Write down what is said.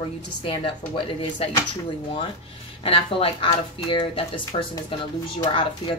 For you to stand up for what it is that you truly want. And I feel like out of fear that this person is going to lose you, or out of fear